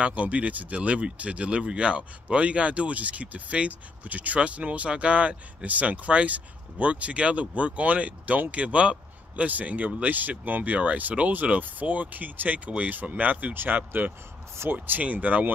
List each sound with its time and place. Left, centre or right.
0.0 s speech: right